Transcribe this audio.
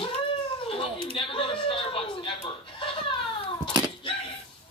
I hope you never go to Starbucks ever.